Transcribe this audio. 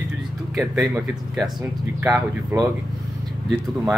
Vídeo de tudo que é tema aqui, tudo que é assunto, de carro, de vlog, de tudo mais.